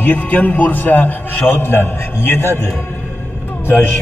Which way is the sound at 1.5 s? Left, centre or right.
Left.